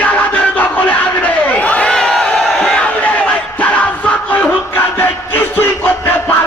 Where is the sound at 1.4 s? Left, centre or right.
Left; by 2.6 s centre.